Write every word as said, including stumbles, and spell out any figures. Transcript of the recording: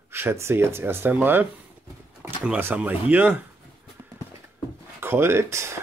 Schätze jetzt erst einmal. Und was haben wir hier? Colt.